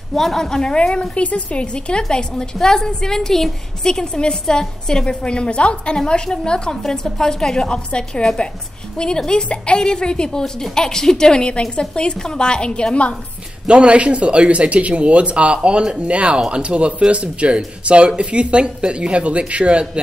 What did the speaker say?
One on honorarium increases for executive based on the 2017 second semester set of referendum results, and a motion of no confidence for postgraduate officer Kira Brooks. We need at least 83 people to actually do anything, so please come by and get amongst. Nominations for the OUSA Teaching Awards are on now until the 1st of June. So if you think that you have a lecturer